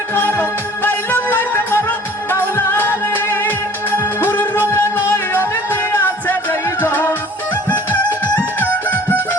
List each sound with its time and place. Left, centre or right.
0.1 s music: left
8.9 s music: left